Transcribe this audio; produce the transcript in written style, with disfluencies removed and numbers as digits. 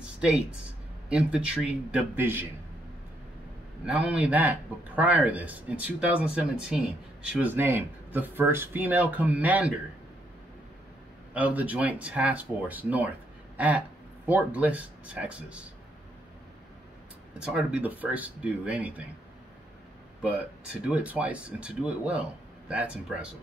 States Infantry Division. Not only that, but prior to this, in 2017, she was named the first female commander of the Joint Task Force North at Fort Bliss, Texas. It's hard to be the first to do anything, but to do it twice and to do it well, that's impressive.